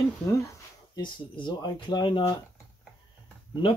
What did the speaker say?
Hinten ist so ein kleiner